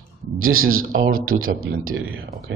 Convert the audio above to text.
This is our total plant area, okay?